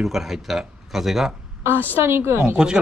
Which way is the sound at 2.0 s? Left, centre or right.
Right.